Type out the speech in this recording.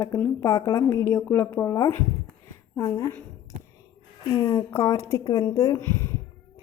நடக்குன்னு பார்க்கலாம். வீடியோக்குள்ளே போகலாம் வாங்க. கார்த்திக் வந்து.